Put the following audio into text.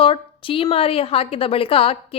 ಛೀಮಾರಿ ಹಾಕಿದ ಬಳಿಕ.